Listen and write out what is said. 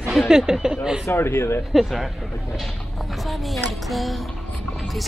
Yeah. Oh, sorry to hear that. It's alright. Find me at a club.